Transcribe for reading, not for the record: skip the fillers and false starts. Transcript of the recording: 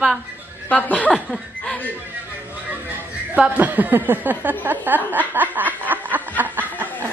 Papá. Papá. Papá.